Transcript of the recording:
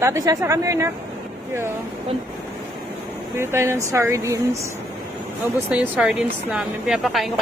Ate Sasha, come here na. Yeah. Bili tayo ng sardines. Ubos na yung sardines namin. Pinapakain ko.